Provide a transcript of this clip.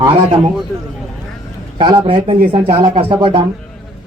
ఆరాటము. చాలా ప్రయత్నం చేశాం, చాలా కష్టపడ్డాం.